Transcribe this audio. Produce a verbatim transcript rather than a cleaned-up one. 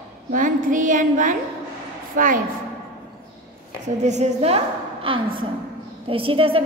One three and one five. So this is the answer. तो इसी तरह से।